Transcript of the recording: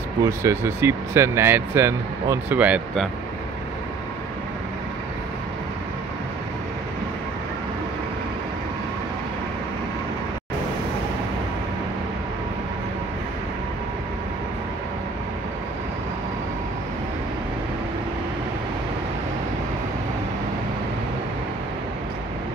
Bus, also 17, 19 und so weiter.